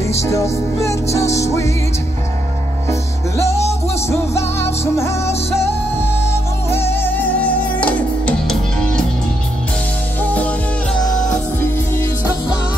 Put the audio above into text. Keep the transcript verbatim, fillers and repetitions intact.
Taste of bittersweet. Love will survive somehow, some way. One love feeds the fire.